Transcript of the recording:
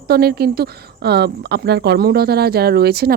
কিন্তু আপনার কর্মরতরা যারা রয়েছেন।